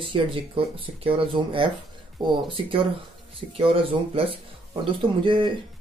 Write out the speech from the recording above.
Secura Zoom F और Secura zoom plus. और दोस्तों मुझे